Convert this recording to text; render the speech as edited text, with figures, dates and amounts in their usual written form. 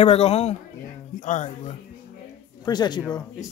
Everybody go home? Yeah. All right, bro. Appreciate you, bro.